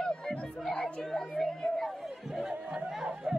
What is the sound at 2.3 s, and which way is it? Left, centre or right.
Chatter, centre.